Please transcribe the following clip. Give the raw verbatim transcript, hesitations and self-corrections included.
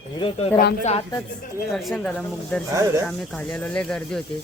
तर आमचं आताच दर्शन झालं, मुखदर्शन. तर आम्ही खाली आलो, लय गर्दी होती.